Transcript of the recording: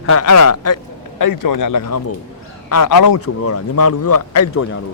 ဟာအဲ့ဒါအဲ့ကြော်ညာလက်ကားမဟုတ်အားလုံးခြုံပြောတာမြန်မာလူမျိုးကအဲ့ကြော်ညာလို့။